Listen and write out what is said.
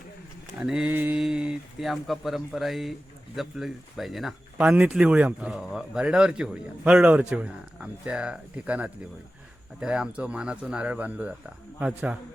आणि ती आमका परंपरा ही जपली पाहिजे ना. पाणीतली होळी आपली. हो, भरडावरची होळी आमची. भरडावरची होळी. हा, आमच्या ठिकाणातली होळी. आता हे आमचो मानाचो नारळ बांधलो जाता. अच्छा.